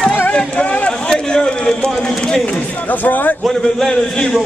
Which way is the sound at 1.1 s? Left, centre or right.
Centre.